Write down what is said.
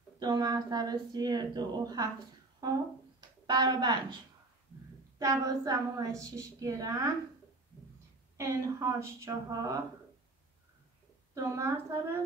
دو مرتبه Cl2O7 ها برابر می‌شه 12.6 گرم NH4 دو مرتبه.